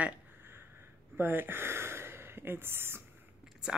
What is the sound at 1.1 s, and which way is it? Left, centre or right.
Speech, right.